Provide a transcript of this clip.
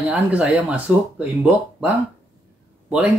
Pertanyaan ke saya masuk ke inbox, Bang, boleh.